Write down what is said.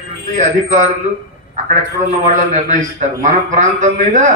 అధికారులు అక్కడెక్కడ ఉన్న వాళ్ళు నిర్ణయిస్తారు. మన ప్రాంతం మీద.